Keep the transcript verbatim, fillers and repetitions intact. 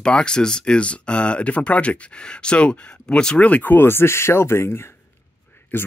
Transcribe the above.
Boxes is uh, a different project. So what's really cool is this shelving is